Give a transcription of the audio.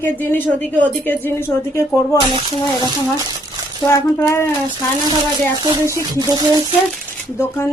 জিনিস ওদিকে, ওদিকের জিনিস ওদিকে করবো, অনেক সময় এরকম হয়। তো এখন প্রায় 9:30 বাজে, এত বেশি খিদে পেয়েছে। দোকান।